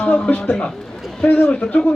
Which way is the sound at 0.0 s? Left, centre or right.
Left.